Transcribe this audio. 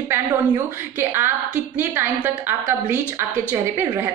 Depend on you कि आप कितने टाइम तक आपका ब्लीच आपके चेहरे पे रहता।